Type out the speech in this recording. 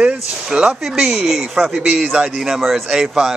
It's Fluffy B. Fluffy B's ID number is A5.